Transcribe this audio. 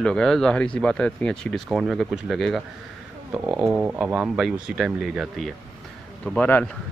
हो गया। ज़ाहिर सी बात है, इतनी अच्छी डिस्काउंट में अगर कुछ लगेगा तो वो आवाम भाई उसी टाइम ले जाती है। तो बहरहाल।